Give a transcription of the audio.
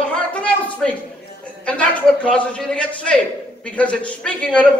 The heart, the mouth speaks. And that's what causes you to get saved, because it's speaking out of